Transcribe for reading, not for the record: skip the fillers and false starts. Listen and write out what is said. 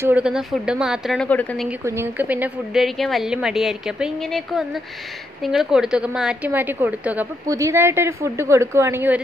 കൊടുക്കുന്ന ഫുഡ് മാത്രമാണ് കൊടുക്കുന്നതെങ്കിൽ കുഞ്ഞുങ്ങൾക്ക് പിന്നെ ഫുഡ് കഴിക്കാൻ വലിയ മടിയായിരിക്കും. അപ്പോൾ ഇങ്ങനെയൊക്കെ ഒന്ന് നിങ്ങൾ കൊടുത്തു നോക്കുക, മാറ്റി മാറ്റി കൊടുത്തു നോക്കുക. അപ്പോൾ പുതിയതായിട്ടൊരു ഫുഡ് കൊടുക്കുവാണെങ്കിൽ ഒരു